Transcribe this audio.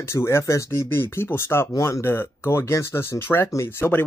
To FSDB, people stopped wanting to go against us in track meets. Nobody